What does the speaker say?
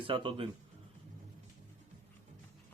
51.